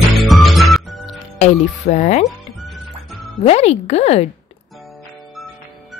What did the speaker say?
Elephant. Very good.